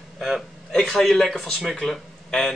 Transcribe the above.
Ik ga hier lekker van smikkelen. En